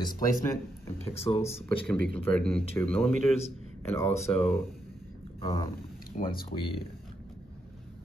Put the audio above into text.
Displacement in pixels, which can be converted into millimeters, and also once we